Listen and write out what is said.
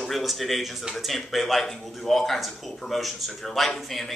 Real estate agents of the Tampa Bay Lightning will do all kinds of cool promotions. So if you're a Lightning fan, make